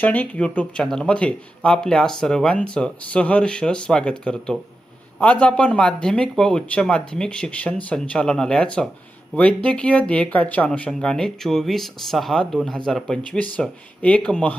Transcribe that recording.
शैक्षणिक यूट्यूब चॅनलमध्ये आपल्या सर्वांचं सहर्ष स्वागत करतो. आज आपण माध्यमिक व उच्च माध्यमिक शिक्षण संचालनालयाचं वैद्यकीय देयकाच्या अनुषंगाने 24/6/2025चं एक.